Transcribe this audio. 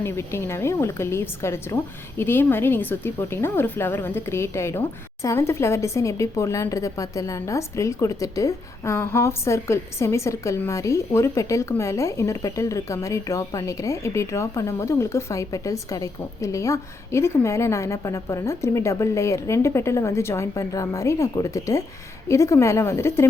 பண்ணி விட்டிங்கனாவே உங்களுக்கு லீவ்ஸ் கிடச்சிரும். இதே மாதிரி நீங்கள் சுற்றி போட்டிங்கன்னா ஒரு ஃப்ளவர் வந்து க்ரியேட் ஆகிடும். Seventh flower design எப்படி போடலான்றதை பார்த்துலாண்டா. ஸ்ப்ரில் கொடுத்துட்டு half circle, semi circle மாதிரி ஒரு பெட்டலுக்கு மேலே இன்னொரு பெட்டல் இருக்க மாதிரி ட்ரா பண்ணிக்கிறேன். இப்படி ட்ரா பண்ணும்போது உங்களுக்கு 5 பெட்டல்ஸ் கிடைக்கும் இல்லையா? இதுக்கு மேலே நான் என்ன பண்ண போகிறேன்னா, திரும்பி டபுள் லேயர் ரெண்டு பெட்டலை வந்து ஜாயின் பண்ணுற மாதிரி நான் கொடுத்துட்டு இதுக்கு மேலே வந்துட்டு திரும்பி